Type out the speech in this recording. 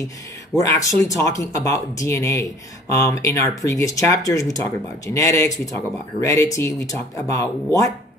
We're actually talking about DNA. In our previous chapters, we talked about genetics, we talked about heredity, we talked about what